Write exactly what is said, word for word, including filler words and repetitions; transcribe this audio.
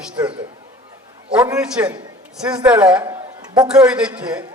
Yetiştirdi. Onun için sizlere bu köydeki